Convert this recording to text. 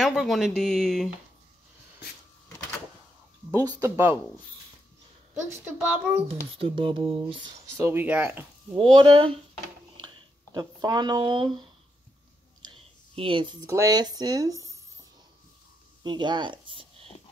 Now we're going to do Boost the Bubbles. Boost the bubbles. Boost the bubbles. So we got water, the funnel. He has his glasses. We got